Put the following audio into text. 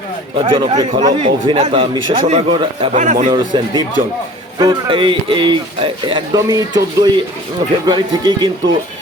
জনপ্রিয় খল অভিনেতা মিশা সওদাগর এবং মনোয়ার হোসেন ডিপজল। তো এই একদমই 14ই ফেব্রুয়ারি থেকেই কিন্তু